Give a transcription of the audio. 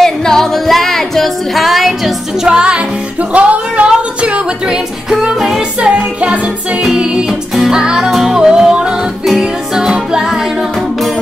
And all the light just to hide, just to try to over all the truth with dreams. Cruel mistake as it seems. I don't wanna feel so blind no more.